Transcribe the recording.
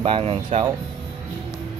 3.600.